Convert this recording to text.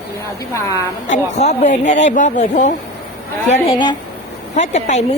55 มัน อันขอเบอร์แน่ได้บ่ เบอร์โทร เขียนให้นะ เพราะจะไปมื้อ